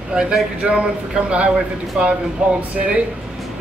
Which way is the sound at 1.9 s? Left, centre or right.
Centre.